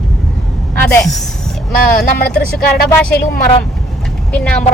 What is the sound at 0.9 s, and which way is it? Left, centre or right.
Speech, centre.